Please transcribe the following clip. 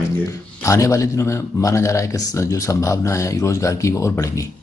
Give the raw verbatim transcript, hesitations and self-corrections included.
आने वाले दिनों में माना जा रहा है कि जो संभावना है रोजगार की वो और बढ़ेंगी।